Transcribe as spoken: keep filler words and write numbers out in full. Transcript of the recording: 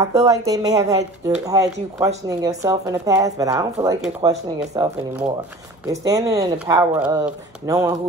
I feel like they may have had, had you questioning yourself in the past, but I don't feel like you're questioning yourself anymore. You're standing in the power of knowing who